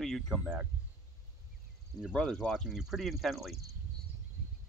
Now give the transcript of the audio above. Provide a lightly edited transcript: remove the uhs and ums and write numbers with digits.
You'd come back. And your brother's watching you pretty intently.